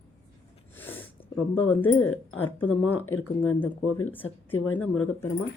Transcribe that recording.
ரொம்ப வந்து அற்புதமாக இருக்குங்க இந்த கோவில். சக்தி வாய்ந்த முருகப்பெருமான்.